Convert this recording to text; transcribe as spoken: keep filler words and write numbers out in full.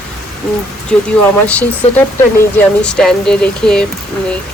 যদিও আমার সেই সেট আপটা নেই যে আমি স্ট্যান্ডে রেখে।